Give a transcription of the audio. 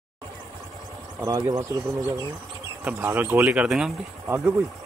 और आगे बात करें फिर मैं क्या करूँगा? तब भाग गोली कर देंगे हम भी। आगे कोई?